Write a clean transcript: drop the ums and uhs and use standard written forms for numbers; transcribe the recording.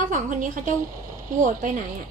สองคนนี้เขาจะโหวตไปไหนอ่ะ